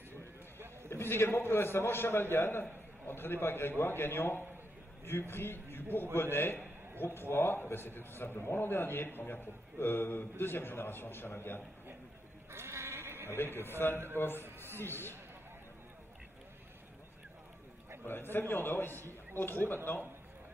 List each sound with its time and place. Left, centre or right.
0.8 s a man's voice: left
12.4 s bleat: right
13.6 s a man's voice: left
18.3 s a man's voice: left